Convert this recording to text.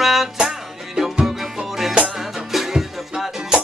Round town in your Mercury 49, I'm crazy about the.